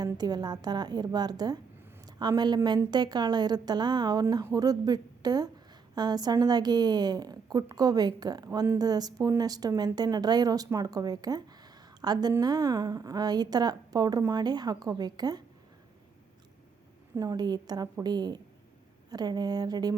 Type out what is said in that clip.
ಅಂತೀವಲ್ಲ, ಆ ಥರ ಇರಬಾರ್ದು. ಆಮೇಲೆ ಮೆಂತ್ಯಕಾಳು ಇರುತ್ತಲ್ಲ, ಅವನ್ನ ಹುರಿದ್ಬಿಟ್ಟು ಸಣ್ಣದಾಗಿ ಕುಟ್ಕೋಬೇಕು. ಒಂದು ಸ್ಪೂನಷ್ಟು ಮೆಂತ್ಯನ ಡ್ರೈ ರೋಸ್ಟ್ ಮಾಡ್ಕೋಬೇಕು. ಅದನ್ನು ಈ ಥರ ಪೌಡ್ರ್ ಮಾಡಿ ಹಾಕ್ಕೋಬೇಕು. ನೋಡಿ, ಈ ಥರ ಪುಡಿ ರೆಡಿ.